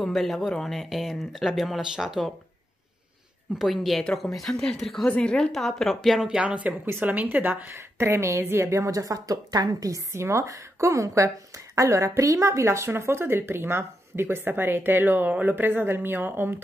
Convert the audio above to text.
Un bel lavorone e l'abbiamo lasciato un po' indietro come tante altre cose in realtà, però piano piano siamo qui solamente da 3 mesi e abbiamo già fatto tantissimo. Comunque, allora, prima vi lascio una foto del prima di questa parete, l'ho presa dal mio home.